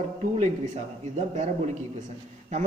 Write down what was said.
2ல் இன்க்ரீஸ் ஆகும். இதுதான் பேரபோலிக் ஈக்குவேஷன். நம்ம.